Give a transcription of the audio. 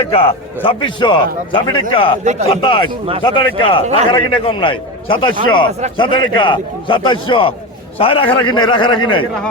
টাকা, 2600, 26 টাকা, 27, 27 টাকা, রাখারাখি নেই, কম নাই। 2700, 27 টাকা, 2700, সাই রাখারাখি নেই, রাখারাখি নেই।